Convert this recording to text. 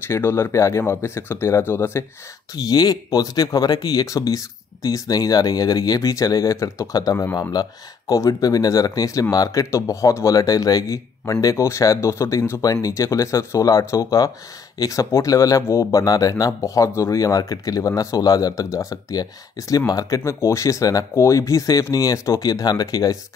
$6 पे आ गए वापस 113-14 से। तो ये एक पॉजिटिव खबर है कि 120-30 नहीं जा रही है। अगर ये भी चले गए फिर तो ख़त्म है मामला। कोविड पे भी नज़र रखनी है, इसलिए मार्केट तो बहुत वॉलेटाइल रहेगी। मंडे को शायद 200-300 पॉइंट नीचे खुले, सर 16,800 का एक सपोर्ट लेवल है, वो बना रहना बहुत ज़रूरी है मार्केट के लिए, वरना 16,000 तक जा सकती है। इसलिए मार्केट में कोशिश रहना, कोई भी सेफ नहीं है स्टॉक, ये ध्यान रखिएगा। इस।